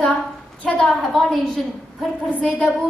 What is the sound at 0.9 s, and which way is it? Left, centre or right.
Speech, centre.